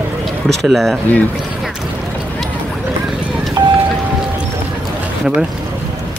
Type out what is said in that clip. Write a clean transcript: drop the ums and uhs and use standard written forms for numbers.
பிடிச்சிட்டல? என்ன பாரு.